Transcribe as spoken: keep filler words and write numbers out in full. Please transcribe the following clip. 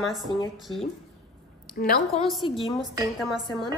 Massinha aqui. Não conseguimos, tentamos a semana.